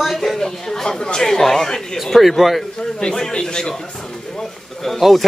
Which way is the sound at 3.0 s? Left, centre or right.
Left.